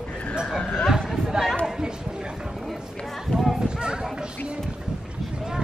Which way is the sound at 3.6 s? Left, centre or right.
Right.